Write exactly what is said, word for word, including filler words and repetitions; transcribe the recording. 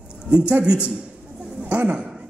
Integrity, honor.